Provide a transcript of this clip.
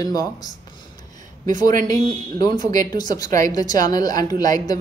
Box. Before ending, don't forget to subscribe the channel and to like the